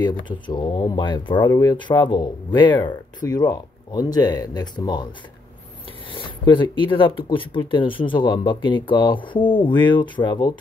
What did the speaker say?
뒤에 붙였죠. My brother will travel. Where? To Europe. 언제? Next month. 그래서 이 대답 듣고 싶을 때는 순서가 안 바뀌니까 who will travel?